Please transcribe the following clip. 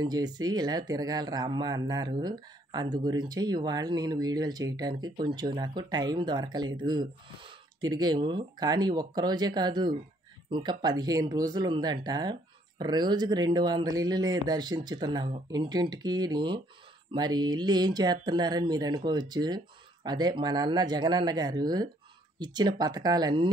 చేసి ఇలా తిరగాలి రామ్మ అన్నారు. అందు గురించి ఇవాళ నేను వీడియోలు చేయటానికి కొంచెం నాకు టైం దొరకలేదు. తిరిగాము కానీ ఒక్కరోజే కాదు, ఇంకా 15 రోజులు ఉందంట. రోజుకు 200 ఇల్లులే దర్శించుతున్నాము ఇంటింటికి. మరి ఇల్లు ఏం చేస్తున్నారని మీరు అనుకోవచ్చు. అదే మా నాన్న జగనన్న గారు ఇచ్చిన పథకాలన్నీ.